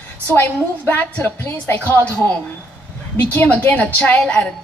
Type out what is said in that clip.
So I moved back to the place I called home, became again a child at a